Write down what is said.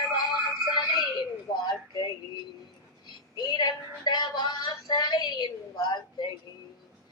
வாசலை என் வாழ்க்கையில், திறந்த வாசலை என் வாழ்க்கையில்.